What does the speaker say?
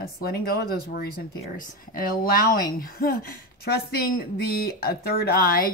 That's letting go of those worries and fears and allowing, trusting the third eye.